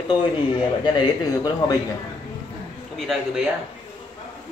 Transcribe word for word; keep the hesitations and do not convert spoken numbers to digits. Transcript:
Tôi thì bệnh nhân này đến từ quận Hòa Bình à? Có bị này từ bé.